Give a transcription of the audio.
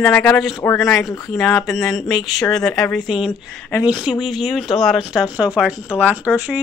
And then I got to just organize and clean up and then make sure that everything, and you see we've used a lot of stuff so far since the last grocery.